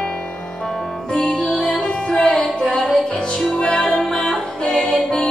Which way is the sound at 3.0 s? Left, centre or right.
Centre.